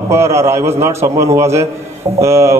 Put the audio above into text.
Or I was not someone who was a